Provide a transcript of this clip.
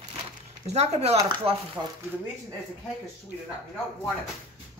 There's not going to be a lot of frosting, folks, but the reason is the cake is sweet enough. You don't want it.